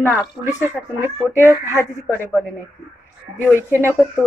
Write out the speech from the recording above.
না, পুলিশে খাটে, মানে কোর্টে হাজিরি করে বলে নাকি। দিয়ে ওইখানে ওকে।